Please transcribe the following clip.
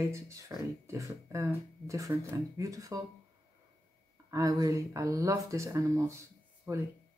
It's very different and beautiful. I love these animals, really.